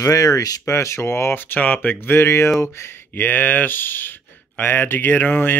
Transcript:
Very special off-topic video. Yes, I had to get on.